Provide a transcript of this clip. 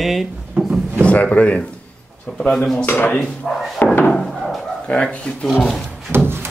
E sai por aí. Só para demonstrar aí. Caiaque que tu.